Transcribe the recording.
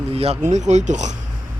Yakını koyduk.